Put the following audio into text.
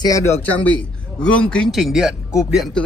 Xe được trang bị gương kính chỉnh điện, cụp điện tự.